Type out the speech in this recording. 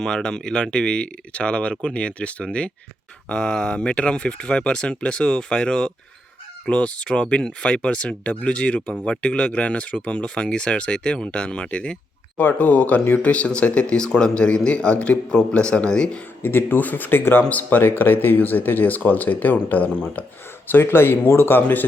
మారడం ఇలాంటివి చాలా వరకు నియంత్రిస్తుంది. మెటరమ్ 55% ప్లస్ పైరాక్లోస్ట్రోబిన్ 5% WG రూపం, వర్టికులర్ గ్రానస్ రూపంలో ఫంగిసైడ్స్ అయితే ఉంటాయన్నమాట. ఇది పాటు ఒక న్యూట్రిషన్స్ అయితే తీసుకోవడం జరిగింది. Agri pro plus అనేది ఇది 250 grams per acre అయితే యూజ్ అయితే చేసుకోవాల్సి అయితే ఉంటుంది అనమాట. సో ఇట్లా ఈ మూడు కాంబినేషన్.